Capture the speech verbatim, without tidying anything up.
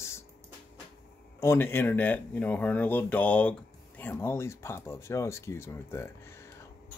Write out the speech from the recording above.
On the internet, you know, her and her little dog. Damn, all these pop-ups. Y'all excuse me with that.